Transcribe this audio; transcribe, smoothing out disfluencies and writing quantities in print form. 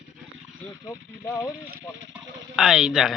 এই দেখেন।